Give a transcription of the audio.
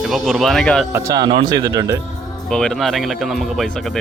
ഇപ്പോൾ കുർബാനയ്ക്ക് അച്ഛൻ അനൗൺസ് ചെയ്തിട്ടുണ്ട്. ഇപ്പോൾ വരുന്ന ആരെങ്കിലൊക്കെ നമുക്ക് പൈസ ഒക്കെ.